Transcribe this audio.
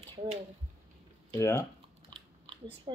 Turtle. Yeah. This.